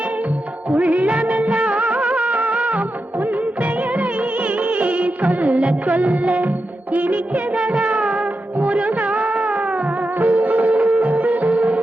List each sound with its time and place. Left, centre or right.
0.7 s music of bollywood: right
7.5 s music: right